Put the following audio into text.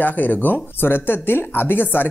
இருக்கும். ஸோ ரத்தத்தில் அதிக